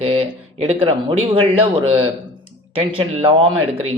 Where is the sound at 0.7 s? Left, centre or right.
Right.